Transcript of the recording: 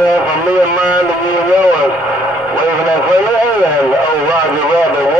From me and mine to you and yours. Waving that friendly hand, oh Roger Rabbit.